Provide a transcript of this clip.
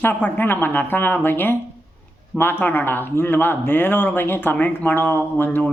ಇಷ್ಟಪಟ್ಟರೆ ನಮ್ಮ ನಟನ ಬಗ್ಗೆ ಮಾತಾಡೋಣ, ಇಲ್ವಾ ಬೇರೆಯವ್ರ ಬಗ್ಗೆ ಕಮೆಂಟ್ ಮಾಡೋ ಒಂದು.